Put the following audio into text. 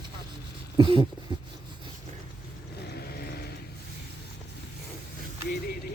ดีดีดี